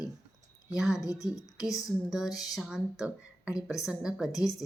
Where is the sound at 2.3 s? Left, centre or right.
Left.